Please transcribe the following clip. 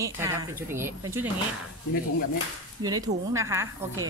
ใช่ครับเป็นชุดอย่างนี้ เป็นชุดอย่างนี้ อยู่ในถุงแบบนี้ อยู่ในถุงนะคะ โอเค